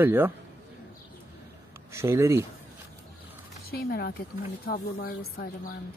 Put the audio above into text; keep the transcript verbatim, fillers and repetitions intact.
Ya. Şeyleri. Şeyi merak ettim, hani tablolar vesaire var mı?